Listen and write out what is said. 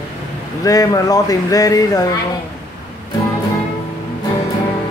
Rê mà lo tìm rê đi rồi.